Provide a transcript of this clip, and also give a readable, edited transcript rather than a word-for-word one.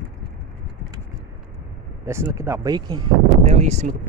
Descendo aqui da Bake, até ali em cima do